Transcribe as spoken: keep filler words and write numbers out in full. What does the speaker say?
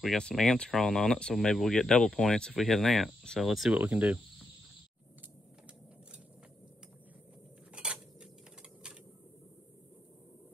We got some ants crawling on it, so maybe we'll get double points if we hit an ant. So let's see what we can do.